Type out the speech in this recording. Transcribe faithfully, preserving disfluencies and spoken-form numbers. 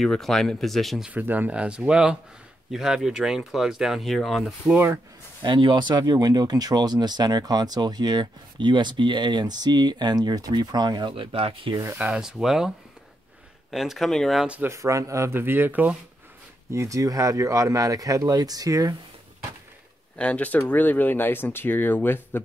Reclinement positions for them as well. You have your drain plugs down here on the floor, and you also have your window controls in the center console here, U S B A and C, and your three-prong outlet back here as well. And coming around to the front of the vehicle, you do have your automatic headlights here, and just a really, really nice interior with the